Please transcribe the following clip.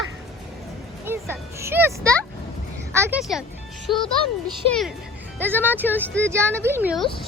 İnsan. Şurası da arkadaşlar, şuradan bir şey ne zaman çalıştıracağını bilmiyoruz.